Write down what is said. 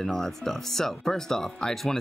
And all that stuff. So first off, I just want to